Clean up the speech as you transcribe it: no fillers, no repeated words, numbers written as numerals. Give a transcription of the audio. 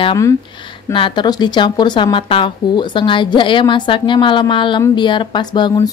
Nah, terus dicampur sama tahu. Sengaja ya masaknya malam-malam biar pas bangun.